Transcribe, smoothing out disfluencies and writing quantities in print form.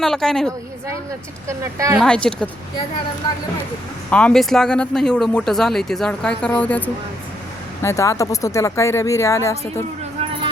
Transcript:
काय नाही होत. हे जाईन ना चिटकन टाळ. नाही चिटकत. त्या झाडाला लागले पाहिजेत ना. आंबेच लागणत नाही, एवढं मोठं झालंय ते झाड, काय करावं त्याचं? नाही तर आतापासून त्याला कैऱ्या बिऱ्या आल्या असत्या तर.